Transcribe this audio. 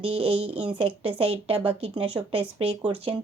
এই ইনসেকটিসাইডটা বা কীটনাশকটা স্প্রে করছেন।